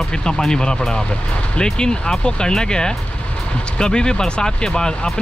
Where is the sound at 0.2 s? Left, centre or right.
Centre.